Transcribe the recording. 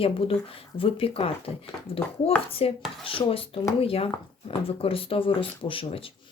Я буду випікати в духовці щось, тому я використовую розпушувач.